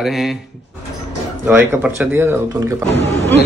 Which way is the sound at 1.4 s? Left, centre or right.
Centre.